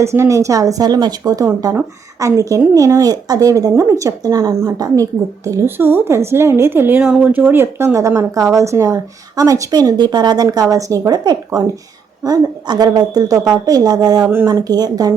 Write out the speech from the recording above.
తెలిసిన నేను చాలాసార్లు మర్చిపోతూ ఉంటాను. అందుకని నేను అదే విధంగా మీకు చెప్తున్నాను అనమాట. మీకు తెలుసులేండి, తెలియని వాళ్ళ గురించి కూడా చెప్తాం కదా మనకు కావాల్సిన. మర్చిపోయాను, దీపారాధన కావాల్సినవి కూడా పెట్టుకోండి. అగరబత్తులతో పాటు ఇలాగ మనకి.